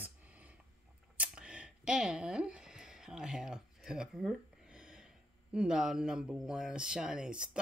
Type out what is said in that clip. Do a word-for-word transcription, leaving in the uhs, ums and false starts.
And I have Pepper, the number one shining star.